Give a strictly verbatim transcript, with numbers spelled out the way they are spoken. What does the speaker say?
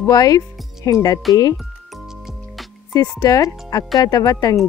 Wife ಹೆಂಡತಿ, sister ಅಕ್ಕ ಅಥವಾ ತಂಗಿ.